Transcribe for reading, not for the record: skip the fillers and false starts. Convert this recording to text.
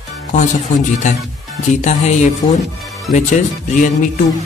कौन सा फ़ोन जीता है। जीता है ये phone which is Realme 2।